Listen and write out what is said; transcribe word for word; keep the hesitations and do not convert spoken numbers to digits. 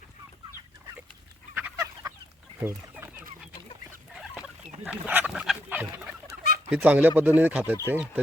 हे बघा. हे चांगल्या पद्धतीने खात आहेत ते.